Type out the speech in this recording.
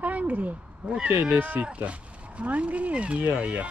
Hungry. Okay, let's eat that. Hungry. Yeah.